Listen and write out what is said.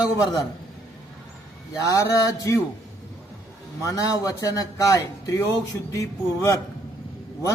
ಬರ್ದಾರ, ಯಾರ ಜೀವ್ ಮನ ವಚನ ಕಾಯ್ ತ್ರಿಯೋಗ ಶುದ್ಧಿ ಪೂರ್ವಕ್.